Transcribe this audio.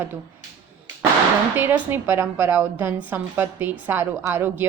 હતું. ધનતેરસની પરંપરાઓ ધન સંપત્તિ, સારું આરોગ્ય.